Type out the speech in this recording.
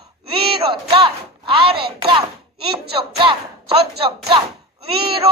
위로 짝, 아래 짝, 이쪽 짝, 저쪽 짝, 위로.